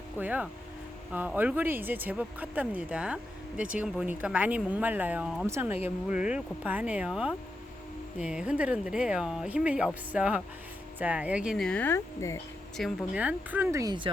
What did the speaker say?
했고요. 얼굴이 이제 제법 컸답니다. 근데 지금 보니까 많이 목말라요. 엄청나게 물 고파하네요. 네, 흔들흔들해요. 힘이 없어. 자, 여기는 네, 지금 보면 푸른둥이죠.